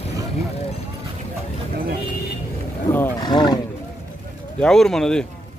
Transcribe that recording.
Yeah ఊరు మనది?